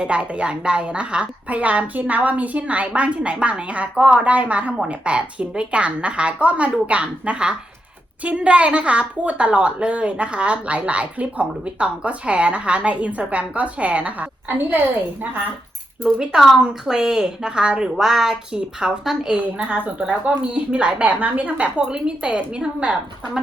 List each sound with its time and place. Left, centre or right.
0.0 s a woman's voice: right
16.6 s a woman's voice: centre
17.9 s a woman's voice: centre
18.5 s a woman's voice: right
20.1 s a woman's voice: right
21.8 s a woman's voice: right